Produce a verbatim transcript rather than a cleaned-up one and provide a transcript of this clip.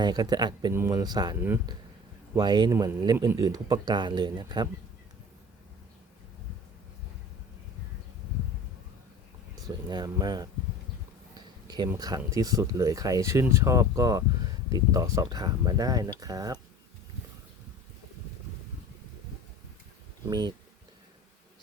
ก็จะอัดเป็นมวลสาร ไว้เหมือนเล่มอื่นๆทุกประการเลยนะครับ สวยงามมาก เข้มขลังที่สุดเลยใครชื่นชอบก็ติดต่อสอบถามมาได้นะครับ มีด